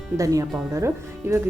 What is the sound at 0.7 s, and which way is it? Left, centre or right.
Speech, right.